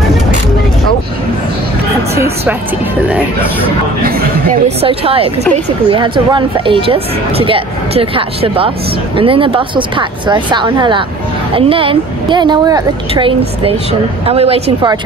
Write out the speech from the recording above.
Oh, I'm too sweaty for this. Yeah, we're so tired because basically we had to run for ages to get to catch the bus, and then the bus was packed, so I sat on her lap. And then, yeah, now we're at the train station and we're waiting for our train.